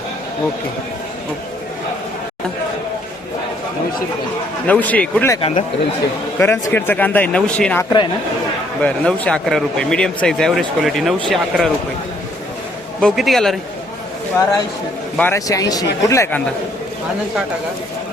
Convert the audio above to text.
Okay okay. 900 रुपये. 900. कुठला आहे कांदा? करंजखेडचा कांदा आहे. 911 आहे ना? बरं, 911 रुपये. Medium size, average quality, 911 रुपये. भाऊ, किती गेला रे? 1280. 1280. कुठला आहे कांदा? आनंद काटा का?